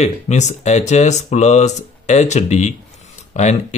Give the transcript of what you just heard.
Means HS plus HD and.